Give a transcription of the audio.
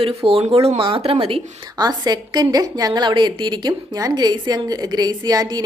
ഒരു phone call മാത്രം മതി, ആ സെക്കൻഡ് ഞങ്ങൾ അവിടെ എത്തിയിരിക്കും. ഞാൻ ഗ്രേസി ആൻറ്റീനെ.